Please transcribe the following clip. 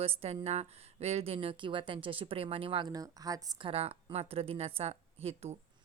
त्यांना वेळ देणं किंवा त्यांच्याशी प्रेमाने वागणं हाच खरा मातृदिनाचा हेतू.